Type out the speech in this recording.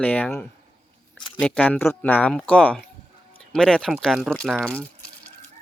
ล้ง ในการรดน้ำก็ ไม่ได้ทำการรดน้ำ